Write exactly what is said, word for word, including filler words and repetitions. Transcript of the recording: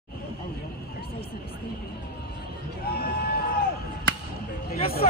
Or say something stupid. Yes, sir.